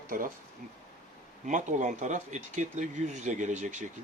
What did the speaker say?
Taraf, mat olan taraf etiketle yüz yüze gelecek şekilde.